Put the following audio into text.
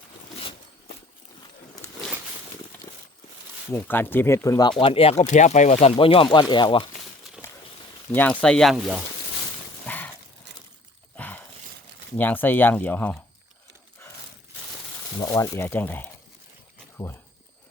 วงการเก็บเห็ดเพิ่นว่าอ่อนแอก็แพ้ไปว่าซั่นบ่ยอมอ่อนแอวะ ย่างใส่อย่างเดียว ย่างใส่อย่างเดียวเฮา มาอ่อนแอจังได พู้น